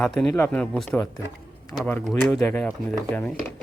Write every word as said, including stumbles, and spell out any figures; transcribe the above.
হাতে নিলে আপনারা বুঝতে পারতেন। আবার ঘুরিয়েও দেখাই আপনাদেরকে আমি।